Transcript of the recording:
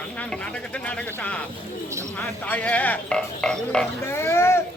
நடக்கட்டும் நடக்கட்டும். அம்மா தாயே.